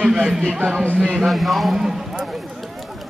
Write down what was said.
Qui est annoncé maintenant.